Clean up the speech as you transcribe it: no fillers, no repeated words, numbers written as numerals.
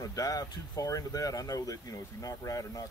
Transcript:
Dive too far into that. I know that, you know, if you knock right or knock